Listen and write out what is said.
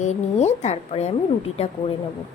নিয়ে তারপরে আমি রুটিটা করে নেব।